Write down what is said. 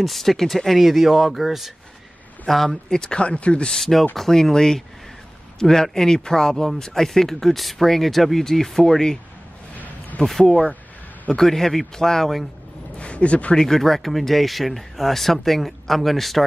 Sticking to any of the augers. It's cutting through the snow cleanly without any problems. I think a good spraying of WD-40 before a good heavy plowing is a pretty good recommendation. Something I'm going to start.